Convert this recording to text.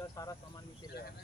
सारा सामान नीचे ले आओ।